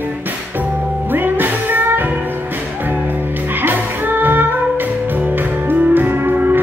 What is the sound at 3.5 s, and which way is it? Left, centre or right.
Music, right.